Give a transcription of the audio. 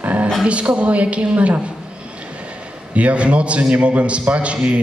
Військового, який вмирав. Ja w nocy nie mogłem spać i